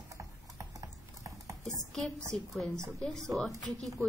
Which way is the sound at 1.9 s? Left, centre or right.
Centre.